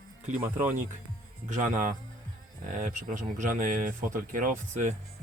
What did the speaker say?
Klimatronik, grzany fotel kierowcy.